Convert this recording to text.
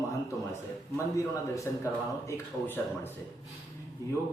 મહંતો મળશે, મંદિરોના દર્શન કરવાનો એક અવસર મળશે. યોગ.